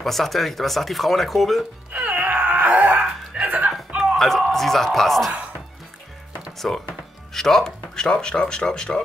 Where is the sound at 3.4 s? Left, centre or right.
Right.